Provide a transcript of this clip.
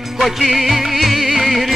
κοκκίρι.